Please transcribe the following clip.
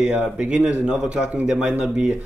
They are beginners in overclocking, they might not be